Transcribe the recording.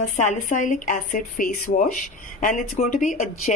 A salicylic acid face wash, and it's going to be a gel.